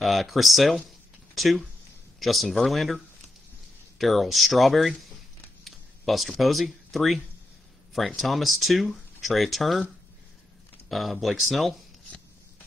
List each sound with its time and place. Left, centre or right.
0.0 s speech: centre
4.0 s speech: centre
5.6 s a sound: centre
8.2 s speech: centre
10.9 s speech: centre